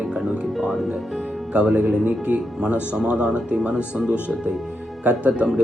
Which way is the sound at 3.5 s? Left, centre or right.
Centre.